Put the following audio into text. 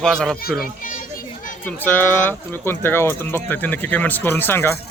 बाजारात फिरून. तुम्ही कोणत्या गावातून बघताय ते नक्की कमेंट्स करून सांगा.